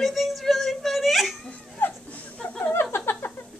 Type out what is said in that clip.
Everything's really funny.